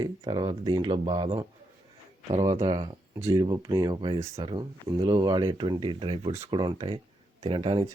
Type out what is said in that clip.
తర్వాత దీంట్లో బాదం, తర్వాత జీడిపప్పుని ఉపయోగిస్తారు. ఇందులో వాడేటువంటి డ్రై ఫ్రూట్స్ కూడా ఉంటాయి తినటానికి.